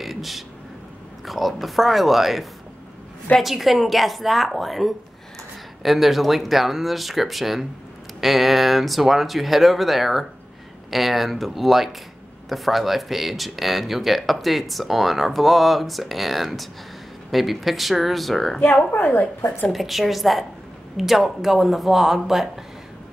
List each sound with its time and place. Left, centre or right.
0.0 s a sound: centre
1.2 s speech: centre
18.9 s a woman's voice: left
19.7 s speech: centre